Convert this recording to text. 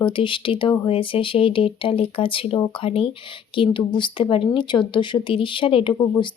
প্রতিষ্ঠিত হয়েছে সেই ডেটটা লেখা ছিল ওখানেই, কিন্তু বুঝতে পারিনি 1430 সাল এটুকু বুঝতে।